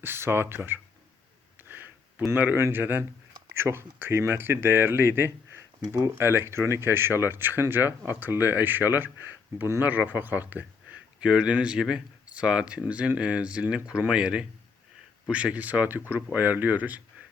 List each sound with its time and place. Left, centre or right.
0.0 s speech: right
1.6 s a sound: right
2.6 s speech: right